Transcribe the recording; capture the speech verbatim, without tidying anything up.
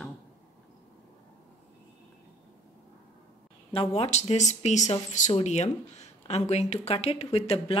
Now watch this piece of sodium. I'm going to cut it with the blunt.